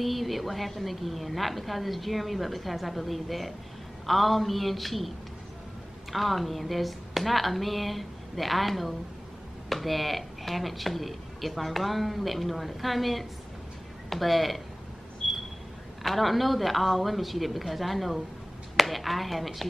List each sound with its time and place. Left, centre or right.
0.0 s speech: centre
6.1 s speech: centre
16.0 s speech: centre